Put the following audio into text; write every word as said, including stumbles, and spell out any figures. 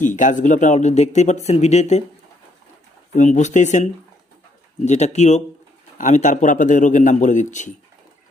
কি গাছগুলো আপনারা অলরেডি দেখতেই পাচ্ছেন ভিডিওতে এবং বুঝতেইছেন যেটা কী রোগ। আমি তারপর আপনাদের রোগের নাম বলে দিচ্ছি।